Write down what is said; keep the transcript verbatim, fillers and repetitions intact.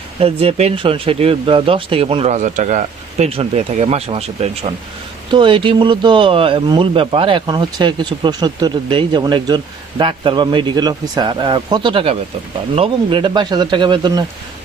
যে পেনশন সেটি দশ থেকে পনেরো হাজার টাকা পেনশন পেয়ে থাকে, মাসে মাসে পেনশন। তো এটি মূলত মূল ব্যাপার। এখন হচ্ছে কিছু প্রশ্ন উত্তর দেই, যেমন একজন ডাক্তার বা মেডিকেল অফিসার কত টাকা বেতন পান? নবম গ্রেডে বাইশ হাজার টাকা বেতন।